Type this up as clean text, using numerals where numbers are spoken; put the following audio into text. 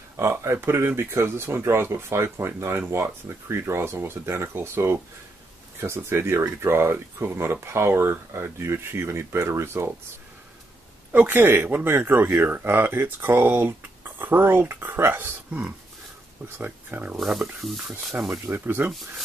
I put it in because this one draws about 5.9 watts and the Cree draws almost identical, so because that's the idea, right? You draw equivalent amount of power, do you achieve any better results? Okay, what am I going to grow here? It's called Curled Cress. Looks like kind of rabbit food for sandwich, I presume.